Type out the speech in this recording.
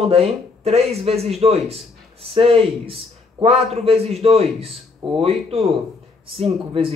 Hein? 3 vezes 2, 6. 4 vezes 2, 8. 5 vezes